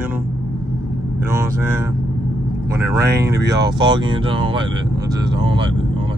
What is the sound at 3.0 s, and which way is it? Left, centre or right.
Speech, right.